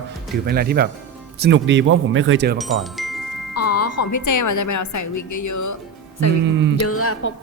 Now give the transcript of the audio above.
ถือเป็นอะไรที่แบบสนุกดีเพราะว่าผมไม่เคยเจอมาก่อน อ๋อ ของพี่เจมอาจจะเป็นแบบใส่วิกเยอะๆใส่วิกเยอะอะพก